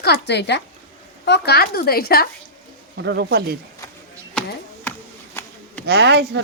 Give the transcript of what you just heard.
খাচ্ছ এটা? ও কার দুধ এটা? ওটা রূপালির। হ্যাঁ। এই।